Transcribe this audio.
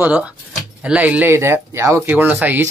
ಎಲ್ಲ ಇಲ್ಲೇ ಇದೆ, ಯಾವ ಕೀಗಳನ್ನೂ ಸಹ ಈಚೆ.